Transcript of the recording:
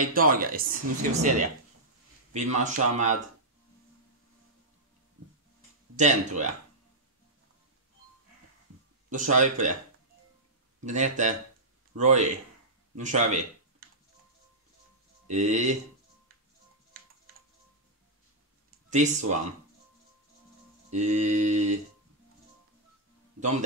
Idag, guys. Nu ska vi se det. Vill man köra med den, tror jag. Då kör vi på det. Den heter Roy. Nu kör vi. I this one. I de.